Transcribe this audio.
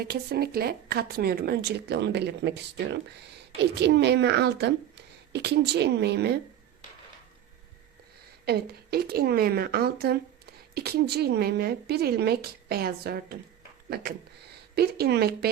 Kesinlikle katmıyorum. Öncelikle onu belirtmek istiyorum. İlk ilmeğimi aldım. İkinci ilmeğimi, evet, ilk ilmeğimi aldım. İkinci ilmeğime bir ilmek beyaz ördüm. Bakın, bir ilmek.